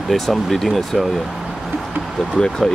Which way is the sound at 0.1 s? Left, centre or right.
Centre.